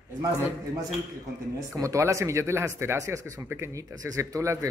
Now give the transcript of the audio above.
Es más el contenido. Como todas las semillas de las asteráceas que son pequeñitas, excepto las de